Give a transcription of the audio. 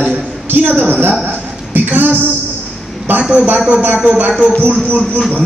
किन त भन्दा विकास बाटो बाटो बाटो बाटो, पुल पुल पुल।